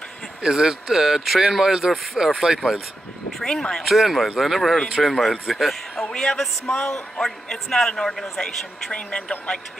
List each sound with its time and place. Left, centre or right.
0.4 s speech: centre
3.4 s a man's voice: centre
3.8 s a man's voice: centre